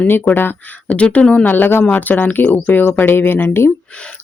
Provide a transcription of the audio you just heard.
కూడా జుట్టును నల్లగా మార్చడానికి ఉపయోగపడేవేనండి.